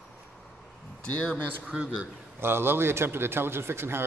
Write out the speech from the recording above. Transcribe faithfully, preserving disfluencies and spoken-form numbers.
Dear Miss Kruger, uh, lovely attempt at intelligent fixing how.